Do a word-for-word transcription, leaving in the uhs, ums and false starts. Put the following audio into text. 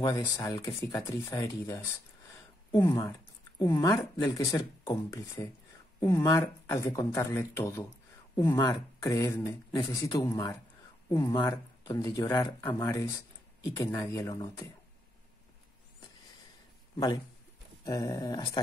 De sal que cicatriza heridas. Un mar, un mar del que ser cómplice, un mar al que contarle todo. Un mar, creedme, necesito un mar, un mar donde llorar a mares y que nadie lo note. Vale, eh, hasta.